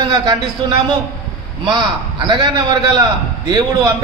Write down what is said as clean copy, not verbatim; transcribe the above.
ఖండిస్తున్నాము. మా అనగారిన వర్గాల దేవుడు.